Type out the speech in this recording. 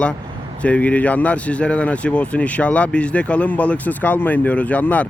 Sevgili canlar, sizlere de nasip olsun inşallah. Bizde kalın, balıksız kalmayın diyoruz canlar.